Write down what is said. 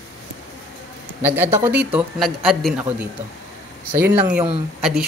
Nag-add ako dito, nag-add din ako dito. So, yun lang yung addition.